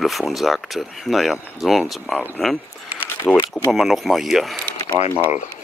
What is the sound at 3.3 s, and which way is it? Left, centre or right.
Speech, left.